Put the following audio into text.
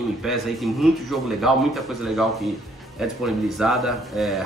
Game Pass aí tem muito jogo legal, muita coisa legal que é disponibilizada.